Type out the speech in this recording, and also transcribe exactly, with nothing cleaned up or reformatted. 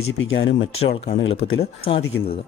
യോജിപ്പിക്കാനും മറ്റൊരാൾക്കാണ് എളുപ്പത്തിൽ സാധിക്കുന്നത്.